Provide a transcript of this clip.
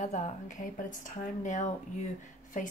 Okay, but it's time now you face